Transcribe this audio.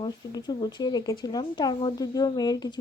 সমস্ত কিছু গুছিয়ে রেখেছিলাম। তার মধ্যে দিয়েও মেয়ের কিছু।